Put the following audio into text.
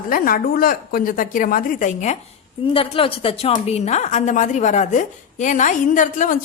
அதில் நடுவில் கொஞ்சம் தைக்கிற மாதிரி தைங்க. இந்த இடத்துல வச்சு தைச்சோம் அப்படின்னா அந்த மாதிரி வராது. ஏன்னா இந்த இடத்துல வந்து.